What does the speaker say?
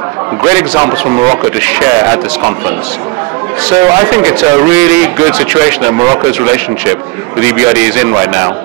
Great examples from Morocco to share at this conference. So I think it's a really good situation that Morocco's relationship with EBRD is in right now.